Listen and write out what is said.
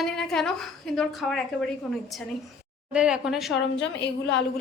জানি না কেন, কিন্তু ওর খাওয়ার একেবারেই কোনো ইচ্ছা নেই। আমাদের এখনের সরঞ্জাম এগুলো, আলুগুলো।